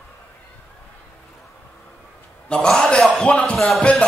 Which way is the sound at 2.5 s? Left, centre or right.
Centre.